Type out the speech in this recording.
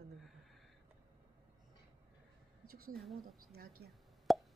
이쪽 손에 아무것도 없어. 약이야.